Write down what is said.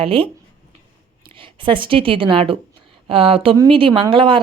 షష్ఠి తిథి నాడు 9 మంగళవారం.